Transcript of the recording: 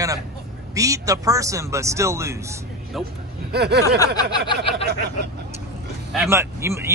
Gonna beat the person but still lose. Nope. You